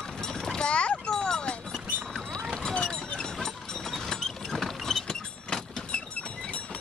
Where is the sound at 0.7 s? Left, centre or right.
Left.